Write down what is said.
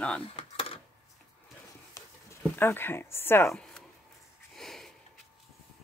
On. Okay, so.